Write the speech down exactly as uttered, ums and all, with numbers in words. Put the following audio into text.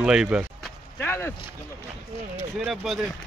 الله يبارك. سير.